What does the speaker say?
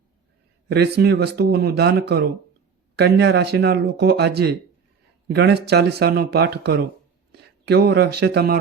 રેશમી વસ્તુઓનું દાન કરો. કન્યા રાશિના લોકો આજે ગણેશ ચાલીસાનો પાઠ કરો. કેવો રહેશે તમારો?